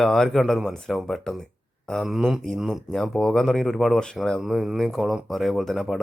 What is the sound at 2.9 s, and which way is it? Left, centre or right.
Speech, centre.